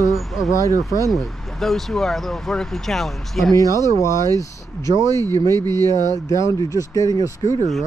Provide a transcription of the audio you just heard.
Rider friendly. Yeah, those who are a little vertically challenged, yes. I mean, otherwise, Joey, you may be down to just getting a scooter, right?